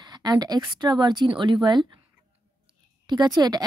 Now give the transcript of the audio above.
and extra virgin olive oil, ঠিক আছে। এটা।